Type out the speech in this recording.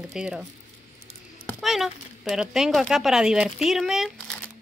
Bueno, pero tengo acá para divertirme.